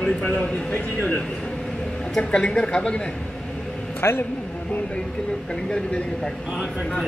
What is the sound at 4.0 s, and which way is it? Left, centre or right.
Speech, left.